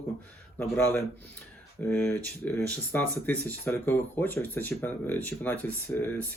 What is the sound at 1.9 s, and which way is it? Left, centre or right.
Speech, centre.